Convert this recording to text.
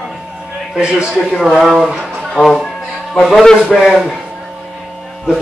Thanks for sticking around. My brother's band, the